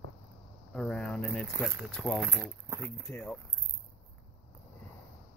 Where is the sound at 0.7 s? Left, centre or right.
Centre.